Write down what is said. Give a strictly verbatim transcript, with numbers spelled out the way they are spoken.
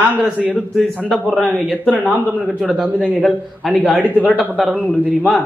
காங்கிரஸை எதிர்த்து சண்டை போடுறாங்க. எத்தனை நாம் தமிழர் கட்சியோட தம்பி தங்கைகள் அன்னைக்கு அடித்து விரட்டப்பட்டார்கள்னு உங்களுக்கு தெரியுமா?